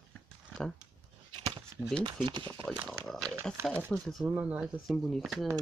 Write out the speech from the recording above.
Tá? Bem feito, olha, essa época fazer uma análise assim bonita.